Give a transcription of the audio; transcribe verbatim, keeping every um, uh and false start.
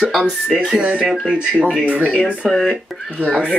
I'm This is scared simply to of give braids. input. Yes.